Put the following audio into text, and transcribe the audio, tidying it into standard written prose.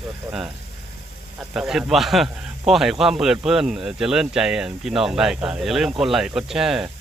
ถ้าคิดว่า พอให้ความเพลิดเพลินเจริญใจพี่น้องได้ก็อย่าลืมกดไลค์กดแชร์